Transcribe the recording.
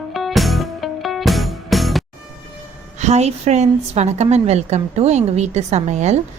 Hi friends, வணக்கம் and welcome to எங்கள் வீட்டு சமையல்.